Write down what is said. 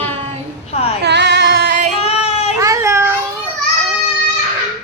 Hi. Hi. Hello.